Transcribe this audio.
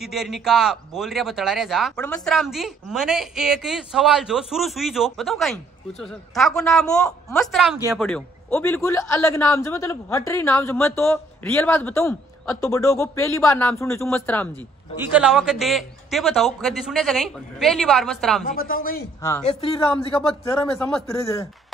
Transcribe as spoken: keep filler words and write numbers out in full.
देर निका बोल रहा बतला रहा जा। पर मस्तराम जी मैंने एक सवाल जो शुरू सुई जो बताऊं कहीं पूछो सर। थाको नाम हो मस्तराम क्या पड़ियो, वो बिल्कुल अलग नाम जो मतलब हटरी नाम जो। मैं तो रियल बात बताऊं अब तो बड़ो को पहली बार नाम सुने छु मस्तराम जी। ई अलावा कदे ते बताओ कदे सुने जगह पहली बार मस्तराम जी। बताऊं कहीं? हाँ। ये श्री राम जी का भक्त हमेशा मस्त रहे।